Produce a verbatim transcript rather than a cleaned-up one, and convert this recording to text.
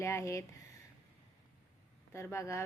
आहेत. तर बघा.